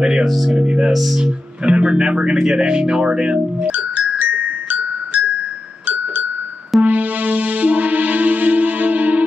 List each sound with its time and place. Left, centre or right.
0.2 s speech: centre
0.6 s speech: right
0.9 s speech: centre
1.2 s speech: right
3.6 s music: right
6.8 s music: right